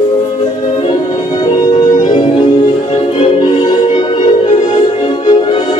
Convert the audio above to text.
(no speech)